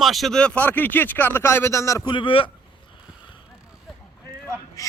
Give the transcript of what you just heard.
Başladı. Farkı ikiye çıkardı kaybedenler kulübü.